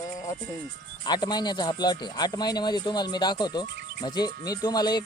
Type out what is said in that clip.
8 महिने. 8 महिन्याचा हा प्लॉट आहे. 8 महिन्यामध्ये तुम्हाला मी दाखवतो, म्हणजे मी तुम्हाला एक.